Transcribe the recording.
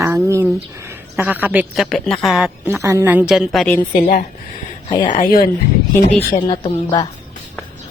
Hangin. Nakakabit, nandyan pa rin sila. Kaya ayun, hindi siya natumba.